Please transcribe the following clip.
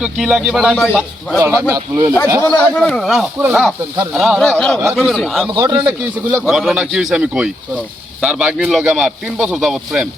কি লাগে বেটা? ঘটনা কি হইছে? ঘটনা কি হয়েছে আমি কই। তার বাগনির লগে আমার 3 বছর যাবত প্রেম।